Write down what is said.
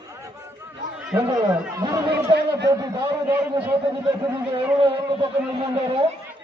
ಒಂದು விறுவிறுப்பான போட்டி. தாறு தாறுங்க சோத்த கிட்ட நீங்க ஒரு ஒரு பக்கம் நின்றாரு.